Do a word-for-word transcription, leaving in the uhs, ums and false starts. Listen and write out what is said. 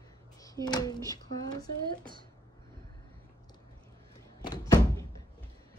Huge closet.